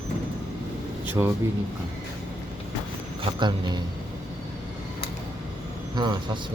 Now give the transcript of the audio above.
접이니까 가깝네. 하나 샀습니다.